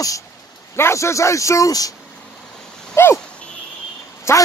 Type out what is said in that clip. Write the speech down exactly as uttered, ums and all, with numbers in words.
Gracias, Jesus. Woo.